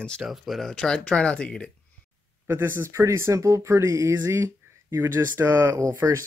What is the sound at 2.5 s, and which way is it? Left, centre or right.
Speech, right.